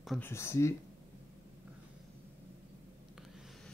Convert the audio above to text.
Comme ceci.